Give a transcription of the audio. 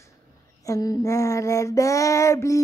And.